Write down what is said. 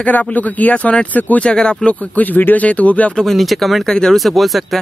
अगर आप लोग को किया सोनेट से कुछ अगर आप लोग को कुछ वीडियो चाहिए तो वो भी आप लोग नीचे कमेंट करके जरूर से बोल सकते हैं।